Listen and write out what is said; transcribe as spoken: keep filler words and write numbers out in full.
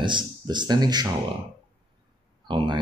The standing shower. How nice.